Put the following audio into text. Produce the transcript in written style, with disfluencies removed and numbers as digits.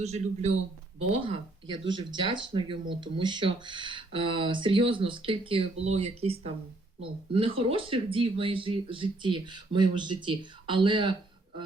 Дуже люблю Бога, я дуже вдячна йому, тому що серйозно, скільки було якісь там, ну, нехороших дій в моєму житті, але.